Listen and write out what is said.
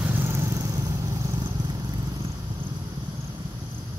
(no speech)